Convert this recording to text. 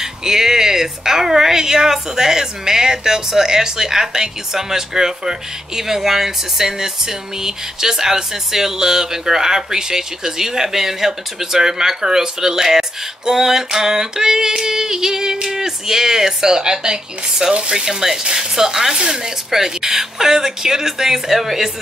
Yes. All right, y'all. So that is mad dope. So Ashley, I thank you so much, girl, for even wanting to send this to me just out of sincere love. And girl, I appreciate you because you have been helping to preserve my curls for the last going on 3 years. Yeah. So I thank you so freaking much. So on to the next product. One of the cutest things ever is